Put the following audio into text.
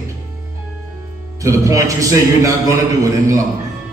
To the point you say you're not going to do it any longer.